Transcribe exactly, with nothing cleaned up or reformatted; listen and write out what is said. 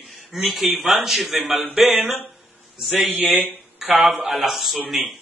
מכיוון שזה מלבן, זה יהיה קו אלכסוני.